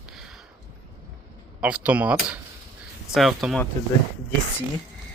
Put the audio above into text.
Автомат. Це автомат іде DC.